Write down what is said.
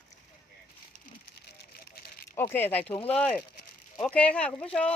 โอเค ใส่ถุงเลย โอเคค่ะ คุณผู้ชม